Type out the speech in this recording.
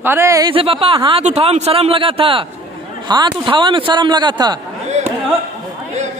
अरे यही से पापा हाथ उठाव में शर्म लगा था, हाथ उठावा में शर्म लगा था।